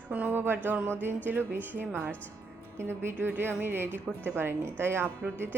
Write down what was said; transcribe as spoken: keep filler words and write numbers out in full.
সোনু বাবার জন্মদিন ছিল বিশে মার্চ, কিন্তু ভিডিওটি আমি রেডি করতে পারিনি, তাই আপলোড দিতে।